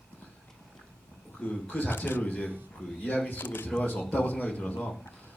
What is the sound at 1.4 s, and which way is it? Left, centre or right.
Speech, left.